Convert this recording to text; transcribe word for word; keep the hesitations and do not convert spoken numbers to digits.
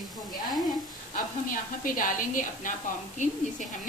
हो गया है। अब हम यहाँ पे डालेंगे अपना पम्पकिन जिसे हमने।